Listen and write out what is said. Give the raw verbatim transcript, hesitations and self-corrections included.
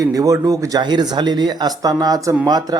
निवडणूक जाहीर झालेली असतानाच मात्र.